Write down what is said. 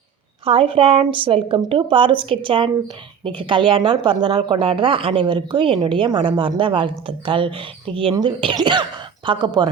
Hi friends, welcome to Paru's kitchen. இன்றைக்கி கல்யாண நாள், பிறந்த நாள் கொண்டாடுற அனைவருக்கும் என்னுடைய மனமார்ந்த வாழ்த்துக்கள். இன்றைக்கி எந்த பார்க்க போகிறேன்.